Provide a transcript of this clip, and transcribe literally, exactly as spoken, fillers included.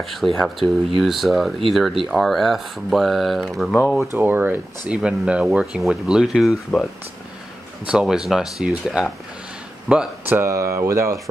Actually have to use uh, either the R F by remote, or it's even uh, working with Bluetooth, but it's always nice to use the app. But uh, without